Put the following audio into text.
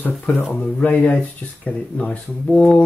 So put it on the radiator just to get it nice and warm.